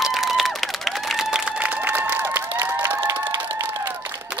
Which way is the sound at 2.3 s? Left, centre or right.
Right.